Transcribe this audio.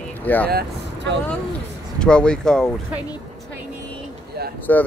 Yeah. Yes. 12 week old. Trainee. Yeah. Service.